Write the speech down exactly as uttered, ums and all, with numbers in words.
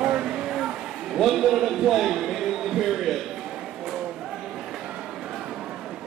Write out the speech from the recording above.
One minute of play remaining in the period.